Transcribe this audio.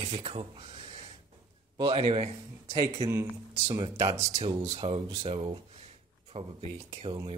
Difficult. But anyway, taking some of Dad's tools home, so he'll probably kill me.